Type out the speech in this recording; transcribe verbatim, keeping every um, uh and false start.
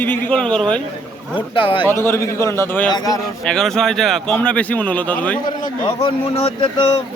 কি বিক্রি করলেন বড় ভাই? ভুট্টা ভাই। কত করে বিক্রি করলেন দাদু ভাই আজকে? এগারোশো আশি টাকা। কম না বেশি মনে হলো দাদু ভাই? তখন মনে হচ্ছে তো।